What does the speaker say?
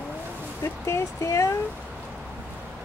Good taste, yeah.